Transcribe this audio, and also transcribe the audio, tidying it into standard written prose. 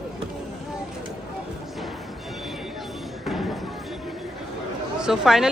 So finally.